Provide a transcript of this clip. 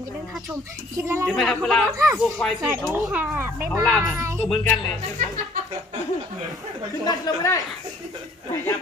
อย่าลืมเข้าชมคลิปแล้ว เห็นไหมครับเวลาวัวควาย สวัสดี ที่เขา ค่ะ บ๊าย เขาล่าม บาย ก็เหมือนกันเลย ขึ้นได้ลงไม่ได้